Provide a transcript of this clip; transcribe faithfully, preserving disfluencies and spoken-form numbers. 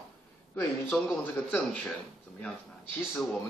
对于中共这个政权怎么样子呢？其实我们。